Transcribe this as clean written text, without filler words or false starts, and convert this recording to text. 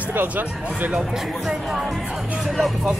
Alacağım. 156. 156. 156 fazla.